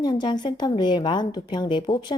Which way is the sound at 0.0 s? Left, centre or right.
Centre.